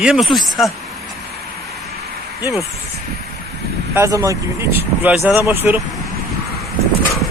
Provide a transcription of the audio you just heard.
Yemiyorsunuz siz ha. Yemiyorsunuz siz. Her zaman gibi ilk güvercinlerden başlıyorum.